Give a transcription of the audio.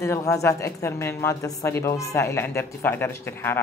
الغازات أكثر من المادة الصلبة والسائلة عند ارتفاع درجة الحرارة.